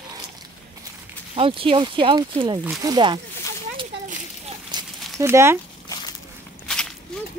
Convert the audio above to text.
Auci, auci, auci lagi. Sudah. Sudah.